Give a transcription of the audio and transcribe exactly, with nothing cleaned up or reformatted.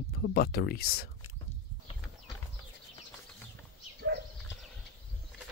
Batteries.